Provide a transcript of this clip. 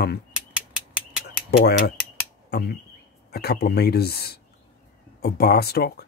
Buy a couple of meters of bar stock.